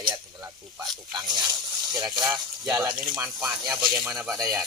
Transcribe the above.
Dayat selaku Pak Tukangnya. Kira-kira jalan ini manfaatnya bagaimana Pak Dayat?